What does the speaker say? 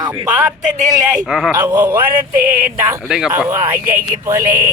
பார்த்ததில்லை. அவ ஒருத்தே தான். அடேங்கப்பா. அவ அழகி போலே.